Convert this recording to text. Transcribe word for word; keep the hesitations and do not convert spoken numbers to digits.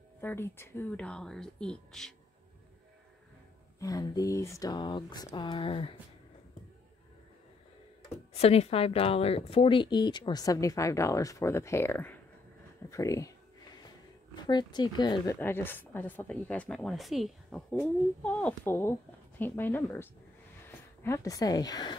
thirty-two dollars each. And these dogs are seventy-five dollars, forty each, or seventy-five dollars for the pair. They're pretty, pretty good, but I just, I just thought that you guys might wanna see the whole wall full of paint by numbers. I have to say,